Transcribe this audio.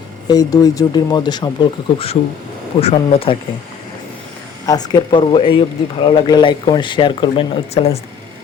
এই দুই জুটির মধ্যে সম্পর্ক খুব সুপ্রসন্ন থাকে। আজকের পর্ব এই অবধি। ভালো লাগলে like, comment, share করবেন ও চ্যানেল।